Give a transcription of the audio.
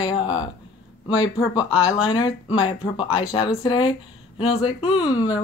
My purple eyeliner, my purple eyeshadow today, and I was like, I